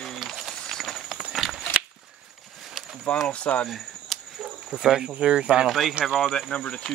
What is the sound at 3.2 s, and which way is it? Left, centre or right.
Speech, left.